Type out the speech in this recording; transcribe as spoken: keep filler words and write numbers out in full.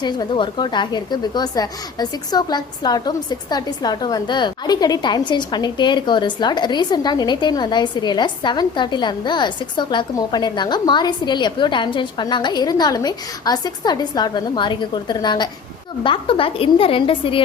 Change வந்து work out ஆகியிருக்கு. Because six O clock ஸ்லாட்டும் six thirty ஸ்லாட்டும் வந்து அடிக்கடி டைம் சேஞ்ச் பண்ணிக்கிட்டே இருக்க ஒரு ஸ்லாட். ரீசெண்டாக நினைத்தேன் வந்தாய் சீரியலை செவன் தேர்ட்டிலேருந்து சிக்ஸ் ஓ கிளாக் மூவ் பண்ணியிருந்தாங்க. மாரி சீரியல் எப்பயோ டைம் சேஞ்ச் பண்ணாங்க. இருந்தாலுமே six thirty slot வந்து மாரிக்கு கொடுத்துருந்தாங்க. So back to back இந்த ரெண்டு சீரியல்.